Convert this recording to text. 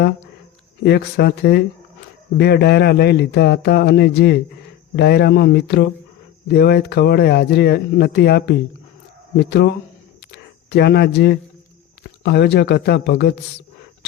એક સાથે બે ડાયરા લઈ લીધા હતા અને જે ડાયરામાં મિત્રો દેવાયત ખવડે હાજરી નથી આપી. મિત્રો, ત્યાંના જે આયોજક હતા ભગત.